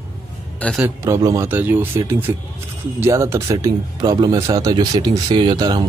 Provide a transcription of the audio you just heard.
ऐसा एक प्रॉब्लम आता है जो सेटिंग से, ज़्यादातर सेटिंग प्रॉब्लम ऐसा आता है जो सेटिंग से हो जाता है। हम।